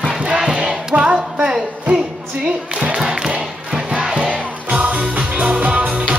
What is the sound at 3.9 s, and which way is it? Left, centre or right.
Music, right.